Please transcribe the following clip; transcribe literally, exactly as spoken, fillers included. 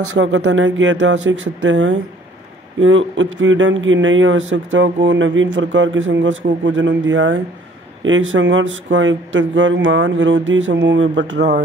का कथन है कि ऐतिहासिक सत्य है कि उत्पीड़न की नई आवश्यकताओं को नवीन प्रकार के संघर्ष को, को जन्म दिया है। एक संघर्ष का एक वर्ग महान विरोधी समूह में बट रहा है।